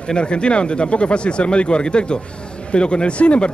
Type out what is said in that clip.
En Argentina, donde tampoco es fácil ser médico o arquitecto, pero con el cine en particular.